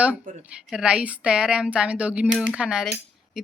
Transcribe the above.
Rice तयार आहे आमचा, आम्ही दोघी मिळून खाणार आहे.